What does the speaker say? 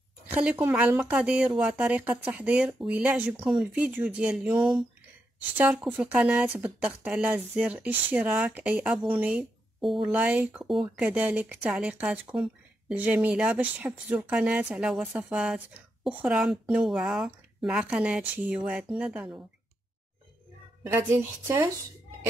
خليكم مع المقادير وطريقة التحضير، وإلا عجبكم الفيديو ديال اليوم اشتركوا في القناة بالضغط على زر اشتراك اي abonner و like، وكذلك تعليقاتكم الجميلة باش تحفزوا القناة على وصفات أخرى متنوعة مع قناة شهيوات ندى نور. غادي نحتاج.